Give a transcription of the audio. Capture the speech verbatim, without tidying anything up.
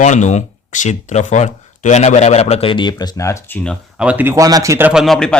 ત્રિકોણનું ક્ષેત્રફળ. તો એના બરાબર આપણે કરી દઈએ પ્રશ્નાર્થ ચિહ્ન. હવે ત્રિકોણના ક્ષેત્રફળનો આપણી પાસે.